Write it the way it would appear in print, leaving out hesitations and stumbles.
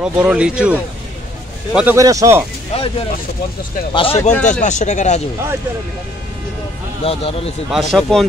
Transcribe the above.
বড় বড় লিচু কত করে শ? 550, 500 টাকা রাজু। 550।